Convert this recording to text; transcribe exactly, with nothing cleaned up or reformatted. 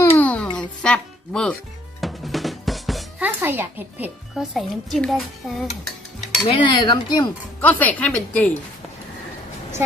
มแซ่บเวอร์ ถ้าใครอยากเผ็ดๆ ก็ใส่น้ำจิ้มได้ค่ะ เม้นในน้ำจิ้มก็เสกให้เป็นจี